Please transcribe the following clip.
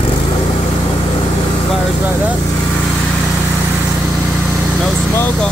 Fires right up. No smoke.